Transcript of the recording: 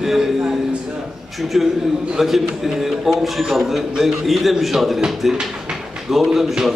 Çünkü rakip 10 kişi kaldı ve iyi de mücadele etti. Doğru da mücadele.